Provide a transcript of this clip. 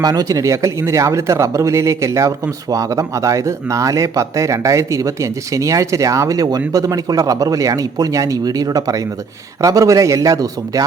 മനോജ് നെടിയാക്കൽ. ഇന്ന് രാവിലത്തെ റബ്ബർ വിലയിലേക്ക് എല്ലാവർക്കും സ്വാഗതം. അതായത് 4/10/2025 ശനിയാഴ്ച രാവിലെ 9 മണിക്കുള്ള റബ്ബർ വിലയാണ് ഇപ്പോൾ ഞാൻ ഈ വീഡിയോയിലൂടെ പറയുന്നത്. റബ്ബർ വില എല്ലാ ദിവസവും.